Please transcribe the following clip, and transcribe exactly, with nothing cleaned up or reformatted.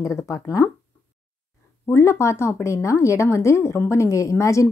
பார்க்கலாம். உள்ளே பார்த்தோம் அப்படின்னா இடம் வந்து ரொம்ப நீங்கள் இமேஜின்.